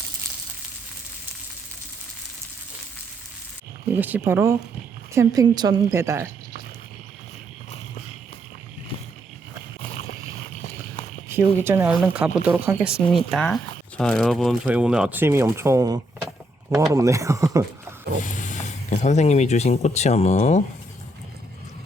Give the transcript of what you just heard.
이것이 바로 캠핑 전 배달. 비 오기 전에 얼른 가보도록 하겠습니다. 자, 여러분, 저희 오늘 아침이 엄청 호화롭네요. 선생님이 주신 꼬치어묵.